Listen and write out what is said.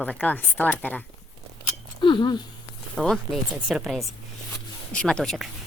Маховика, стартера. Угу. О, дивіться, от сюрприз. Шматочок.